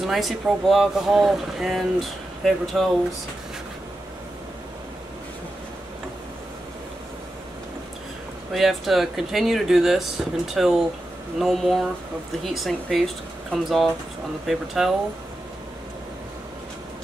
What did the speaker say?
Isopropyl alcohol and paper towels. We have to continue to do this until no more of the heatsink paste comes off on the paper towel.